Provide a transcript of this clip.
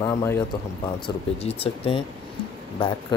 नाम आएगा तो हम 500 रुपये जीत सकते हैं। बैक कर।